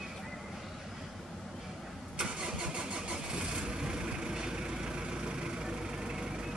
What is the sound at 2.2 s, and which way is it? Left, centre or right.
Vehicle, centre.